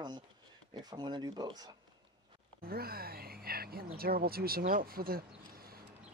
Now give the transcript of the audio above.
If I'm going to do both. Right, getting the terrible twosome out for the